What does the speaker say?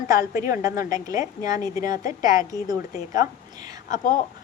താല്പര്യം ഉണ്ടെന്നുണ്ടെങ്കിൽ ഞാൻ ഇതിനകത്ത് ടാഗ് ചെയ്ത് കൊടുത്തേക്കാം. അപ്പോൾ.